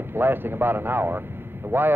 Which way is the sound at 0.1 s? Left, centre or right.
Right.